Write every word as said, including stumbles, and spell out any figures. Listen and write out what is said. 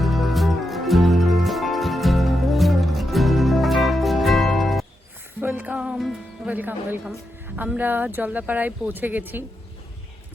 Welcome, welcome, welcome. আমরা জলদাপাড়ায় পৌঁছে গেছি।